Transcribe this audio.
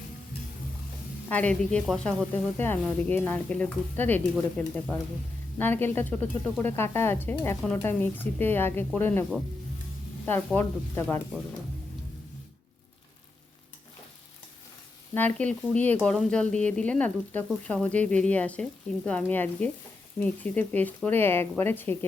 আর এদিকে কষা হতে হতে আমি ওদিকে নারকেলের দুধটা রেডি করে ফেলতে পারবো। নারকেলটা ছোট ছোট করে কাটা আছে, এখন ওটা মিক্সিতে আগে করে নেব, তারপর দুধটা বার করব। নারকেল কুড়িয়ে গরম জল দিয়ে দিলে না দুধটা খুব সহজেই বেরিয়ে আসে, কিন্তু আমি আজকে মিক্সিতে পেস্ট করে একবারে ছেঁকে।